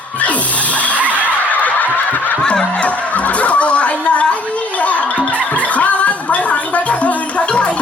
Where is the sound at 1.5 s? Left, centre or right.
Left.